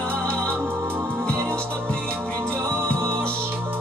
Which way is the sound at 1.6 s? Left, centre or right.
Left.